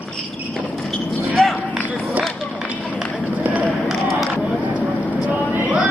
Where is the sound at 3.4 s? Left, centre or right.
Right.